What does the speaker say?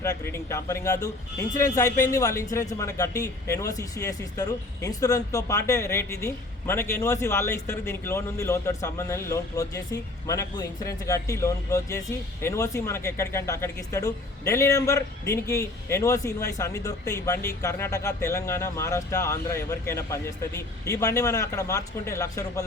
Track reading tampering కాదు. Insurance అయిపోయింది. వాళ్ళు ఇన్సూరెన్స్ మనకు కట్టి ఎన్ఓసి ఇష్యూ చేసి ఇస్తారు. ఇన్సూరెన్స్తో పాటే రేట్ ఇది. మనకి ఎన్ఓసి వాళ్ళే ఇస్తారు. దీనికి లోన్ ఉంది, లోన్ తోటి సంబంధం లేదు. లోన్ క్లోజ్ చేసి మనకు ఇన్సూరెన్స్ కట్టి లోన్ క్లోజ్ చేసి ఎన్ఓసి మనకు ఎక్కడికంటే అక్కడికి ఇస్తాడు. ఢిల్లీ నెంబర్. దీనికి ఎన్ఓసి, ఇన్వాయిస్ అన్ని దొరుకుతాయి. ఈ బండి కర్ణాటక, తెలంగాణ, మహారాష్ట్ర, ఆంధ్ర ఎవరికైనా పనిచేస్తుంది. ఈ బండి మనం అక్కడ మార్చుకుంటే 1,00,000 రూపాయలు.